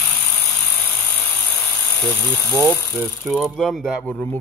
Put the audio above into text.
Take these bolts, there's two of them, that will remove.